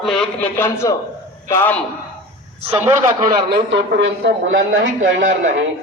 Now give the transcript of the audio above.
एकमेकांचं काम समोर दाखवणार नाही, तोपर्यंत मुलांनाही कळणार नाही.